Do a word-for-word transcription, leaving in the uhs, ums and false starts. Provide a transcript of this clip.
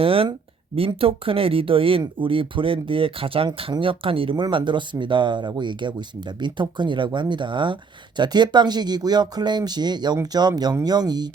밈토큰의 리더인 우리 브랜드의 가장 강력한 이름을 만들었습니다. 라고 얘기하고 있습니다. 밈토큰이라고 합니다. 자, dApp 방식이고요. 클레임 시 영 점 영영이.